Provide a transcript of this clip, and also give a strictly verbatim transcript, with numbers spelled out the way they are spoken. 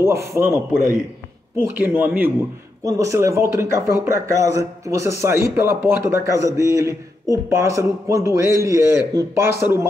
Boa fama por aí. Porque, meu amigo, quando você levar o trinca-ferro para casa, que você sair pela porta da casa dele, o pássaro, quando ele é um pássaro